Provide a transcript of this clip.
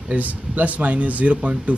is plus minus 0.2.